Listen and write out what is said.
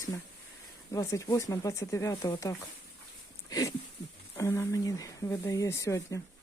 28, 29, отак. Вона мені видає сьогодні.